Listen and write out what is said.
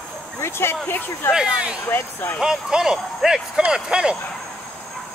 Rich had pictures of it on his website. Tunnel! Rex, come on, tunnel!